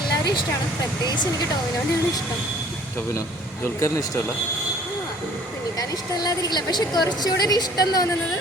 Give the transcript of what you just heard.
എല്ലാവരും ഇഷ്ടമാണ്. പ്രത്യേകിച്ച് എനിക്ക് ടോവിനോനെയാണ് ഇഷ്ടം. ടൊവിനോ. ദുൽഖറിന് ഇഷ്ടമല്ല? ആ, കുഞ്ഞിക്കാനെ ഇഷ്ടമല്ലാതിരിക്കില്ല, പക്ഷെ കുറച്ചുകൂടെ ഒരു ഇഷ്ടം തോന്നുന്നത്.